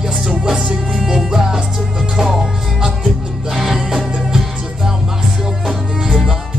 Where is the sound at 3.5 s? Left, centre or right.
Centre.